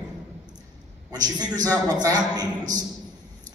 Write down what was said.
When she figures out what that means,